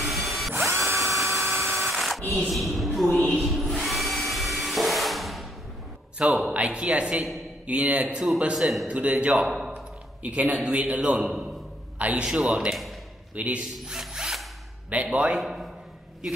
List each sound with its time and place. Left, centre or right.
0.0 s drill: centre
0.6 s drill: right
1.4 s drill: centre
2.5 s a sound: centre
3.4 s dental drill: centre
6.2 s speech: centre
6.5 s speech: centre
8.5 s a man's voice: centre
8.8 s a man's voice: right
13.7 s tools: centre
14.9 s speech: right
15.2 s a man's voice: centre